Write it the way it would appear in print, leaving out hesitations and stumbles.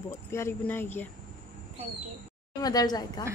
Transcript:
बहुत प्यारी बनाई है। Thank you. Mother Zaika.